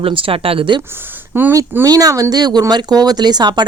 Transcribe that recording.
Start ஆகுது. மீனா வந்து ஒரு மாதிரி கோவத்திலே சாப்பாடு.